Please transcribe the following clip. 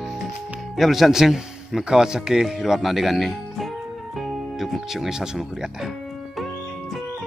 Ia bilsi an·ching mikka watchake roatnade gane duk mikchi ong·e sal somoiko re·ata.